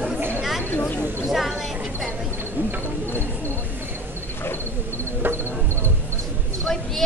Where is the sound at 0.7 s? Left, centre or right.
Left.